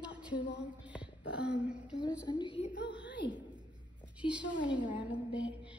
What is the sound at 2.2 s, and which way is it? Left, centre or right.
Speech, centre.